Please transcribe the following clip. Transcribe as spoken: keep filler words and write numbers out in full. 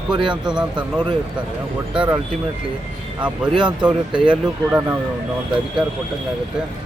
ಕೊರಿ ಅಂತದ ಅಂತ ಅನ್ನೋರು ಇರ್ತಾರೆ. ಒಟ್ಟಾರೆ ಅಲ್ಟಿಮೇಟ್ಲಿ ಆ ಬರೆಯೋಂಥವ್ರ ಕೈಯಲ್ಲೂ ಕೂಡ ನಾವು ಒಂದು ಅಧಿಕಾರ ಕೊಟ್ಟಂಗೆ ಆಗುತ್ತೆ.